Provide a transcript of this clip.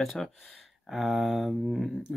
Better.